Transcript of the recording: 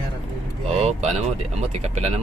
Oh, paano mo? Di, amo, ti kapila na.